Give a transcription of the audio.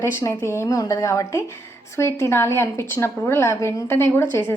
అయితే ఏమీ ఉండదు కాబట్టి స్వీట్ తినాలి అనిపించినప్పుడు కూడా వెంటనే కూడా చేసే.